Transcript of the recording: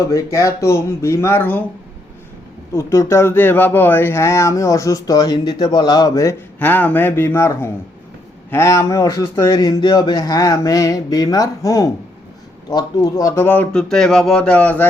হবে, ক্যা তুম বিমার হো? উত্তরটা যদি এভাবে হয়, হ্যাঁ আমি অসুস্থ, হিন্দিতে বলা হবে হ্যাঁ আমি বিমার হুঁ। হ্যাঁ আমি অসুস্থ এর হিন্দি হবে হ্যাঁ মে বিমার হুঁ। অথবা উত্তরটা এভাবেও দেওয়া যায়।